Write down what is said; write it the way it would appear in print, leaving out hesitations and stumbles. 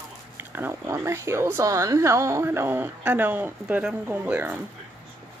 I don't want my heels on. No, I don't. But I'm gonna wear them.